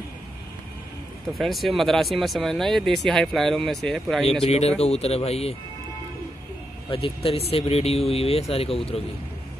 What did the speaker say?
तो फ्रेंड्स ये मद्रासी मत समझना, ये देसी हाई फ्लायरों में से है, पुरानी ये ब्रीडर कबूतर है भाई, ये अधिकतर इससे ब्रीड हुई हुई है सारे कबूतरों की।